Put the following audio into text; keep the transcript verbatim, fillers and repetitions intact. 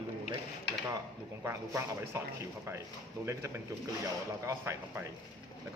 รูเล็กแล้วก็รูกว้างๆรูกว้างเอาไว้สอดคิวเข้าไป รูเล็กก็จะเป็นเกลียวๆเราก็เอาใส่เข้าไป แล้ว